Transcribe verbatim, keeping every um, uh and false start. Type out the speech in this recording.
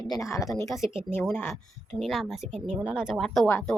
ด้วยนะคะ แล้วตรงนี้ก็ สิบเอ็ด นิ้วนะคะ ตรงนี้ลามมา สิบเอ็ด นิ้ว แล้วเราจะวัดตัวตัว